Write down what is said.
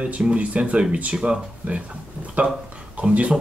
지문인식 센서의 위치가 딱 검지손.